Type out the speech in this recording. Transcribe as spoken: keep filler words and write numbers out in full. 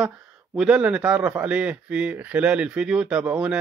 وده اللي نتعرف عليه في خلال الفيديو، تابعونا.